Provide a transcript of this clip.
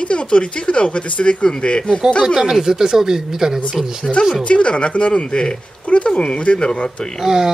見ての通り手札をこうやって捨てていくんで、もう高校1ターン目で絶対装備みたいな動きにしない。多分手札がなくなるんで、これは多分打てんだろうなという。